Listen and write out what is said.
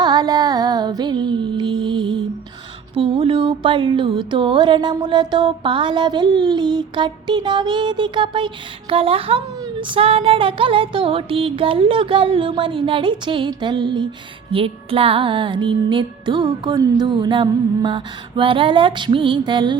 పాలవెల్లి. పూలు పళ్ళు తోరణములతో పాలవెల్లి కట్టిన వేదికపై కలహంస నడకలతోటి గల్లు గల్లుమని నడిచే తల్లి, ఎట్లా నిన్నెత్తుకొందునమ్మ వరలక్ష్మీ తల్లి.